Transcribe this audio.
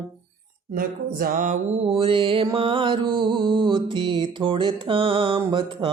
नको जाऊ रे मारुती, थोडे थांब.